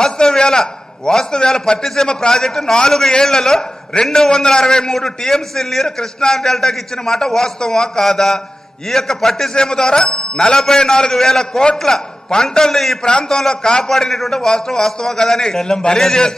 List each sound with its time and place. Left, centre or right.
0.0 s a man's voice: centre
13.0 s a man's voice: left